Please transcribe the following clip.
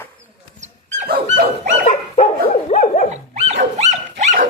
(no speech)